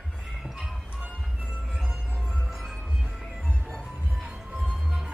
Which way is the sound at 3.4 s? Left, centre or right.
Centre.